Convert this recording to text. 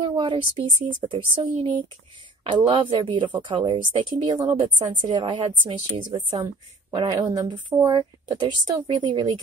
Water species, but they're so unique. I love their beautiful colors. They can be a little bit sensitive. I had some issues with some when I owned them before, but they're still really, really good.